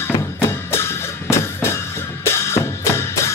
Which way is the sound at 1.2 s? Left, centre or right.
Left.